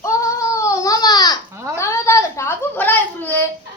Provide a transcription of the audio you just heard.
ઓહો મામા, તમે તો ઢાબુ ભરાય પૂરું.